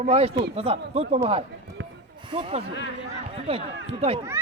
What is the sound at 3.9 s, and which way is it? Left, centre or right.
Speech, right.